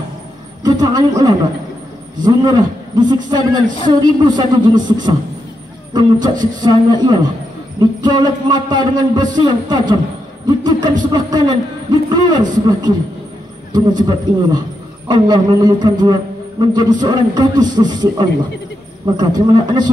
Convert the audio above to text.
Kata alim ulama, Zinnirah disiksa dengan 1001 jenis siksa. Kemuncak siksanya ialah dicolek mata dengan besi yang tajam, ditikam sebelah kanan, dikeluar sebelah kiri. Dengan sebab inilah Allah memilihkan dia menjadi seorang gadis di sisi Allah. Maka terimalah.